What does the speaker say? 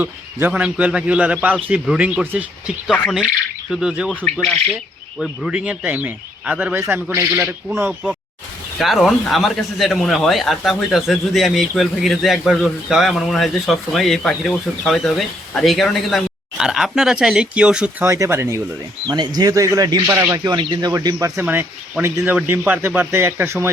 যখন আমি কোয়েল পাখিগুলোরে পালছি, ব্রুডিং করছি, ঠিক তখনই শুধু যে ওষুধগুলো আছে ওই ব্রুডিংয়ের টাইমে, আদারওয়াইজ আমি কোনো এগুলার কোনো, কারণ আমার কাছে যেটা মনে হয় আর তা হইতাছে, যদি আমি এই কোয়েল পাখির যে একবার ওষুধ খাওয়াই, আমার মনে হয় যে সবসময় এই পাখির ওষুধ খাওয়াইতে হবে। আর এই কারণে কিন্তু আমি, আর আপনারা চাইলে কি ওষুধ খাওয়াইতে পারেন এগুলোরে, মানে যেহেতু এগুলো ডিম পাড়া পাখি, অনেকদিন যাবত ডিম পারছে, মানে অনেকদিন যাবত ডিম পারতে পারতে একটা সময়।